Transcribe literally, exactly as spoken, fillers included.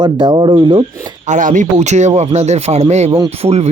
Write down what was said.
দেওয়া রইল। আর আমি পৌঁছে যাব আপনাদের ফার্মে এবং ফুল।